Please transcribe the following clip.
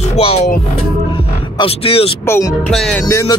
Wall. I'm still sporting, playing in the